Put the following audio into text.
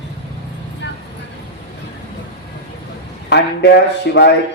अंड्याशिवाय.